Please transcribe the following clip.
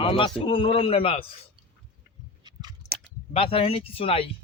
আমার মাছ কোনো নরম নাই, মাছ বাসার হেনে কিছু নাই।